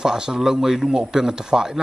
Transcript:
Faasalalauga i luga o upega tafailagi.